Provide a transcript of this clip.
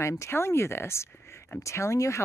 I'm telling you this, I'm telling you how